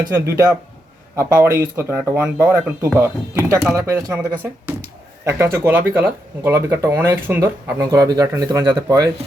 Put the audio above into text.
দুইটা power use করতে পারেন, একটা 1 পাওয়ার, একটা 2 পাওয়ার। তিনটা কালার পেয়ে যাচ্ছেন আমাদের কাছে। একটা হচ্ছে গোলাপি কালার, গোলাপি কালারটা অনেক সুন্দর, আপনার গোলাপি কালারটা নিতে পারেন যাতে পাওয়ার।